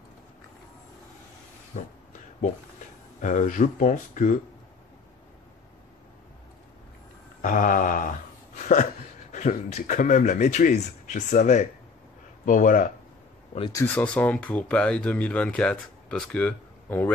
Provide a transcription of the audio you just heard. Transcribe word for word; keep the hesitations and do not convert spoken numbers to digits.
Non. Bon. Euh, je pense que... Ah. J'ai quand même la maîtrise, je savais. Bon voilà. On est tous ensemble pour Paris deux mille vingt-quatre parce que on